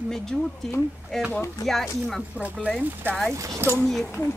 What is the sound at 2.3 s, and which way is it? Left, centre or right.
Speech, centre.